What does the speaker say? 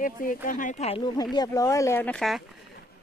FC ก็ให้ถ่ายรูปให้เรียบร้อยแล้วนะคะ